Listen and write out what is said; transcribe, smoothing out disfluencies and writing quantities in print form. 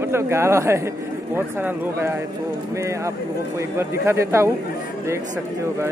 मतलब गा रहा है, बहुत सारा लोग आया है। तो मैं आप लोगों को एक बार दिखा देता हूँ, देख सकते हो।